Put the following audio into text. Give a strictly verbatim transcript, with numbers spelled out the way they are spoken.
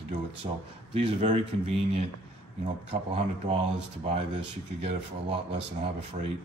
To do it. So these are very convenient, you know, a couple hundred dollars to buy this. You could get it for a lot less than Harbor Freight.